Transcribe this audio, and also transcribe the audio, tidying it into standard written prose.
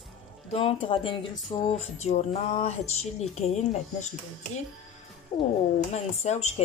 Donc غادي نجلسوا في ديورنا، هادشي اللي كاين، ما عندناش البديل. وما نساوش.